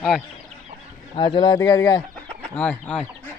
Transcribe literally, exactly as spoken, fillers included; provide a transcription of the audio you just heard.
আয় আয়, চলো এদিকে এদিকে আয় আয় আয়।